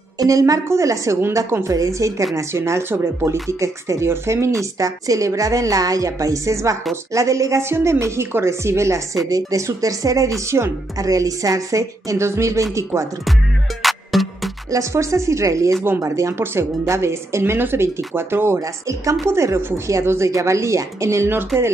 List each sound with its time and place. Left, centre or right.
0.2 s a woman's voice: right
10.4 s a woman's voice: right
11.0 s a woman's voice: right
13.8 s music: centre
14.7 s a woman's voice: right
18.6 s a woman's voice: right